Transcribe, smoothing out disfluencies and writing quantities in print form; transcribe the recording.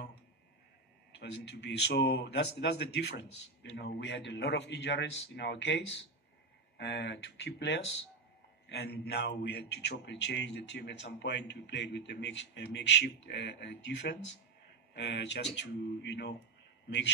It wasn't to be. So that's the difference. We had a lot of injuries in our case to key players, and now we had to chop and change the team. At some point, we played with a makeshift defense just to make.